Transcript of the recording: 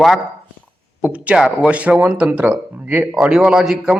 वाक उपचार व श्रवण तंत्र म्हणजे ऑडिओलॉजी कम.